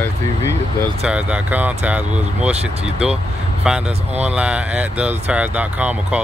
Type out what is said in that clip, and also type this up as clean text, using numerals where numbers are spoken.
TV at dubsandtires.com. Tires, wheels, and more shit to your door. Find us online at dubsandtires.com or call